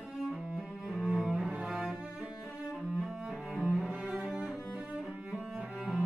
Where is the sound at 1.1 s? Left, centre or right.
Centre.